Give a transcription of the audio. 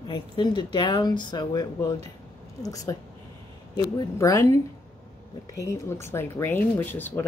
I thinned it down so it looks like it would run. The paint looks like rain, which is what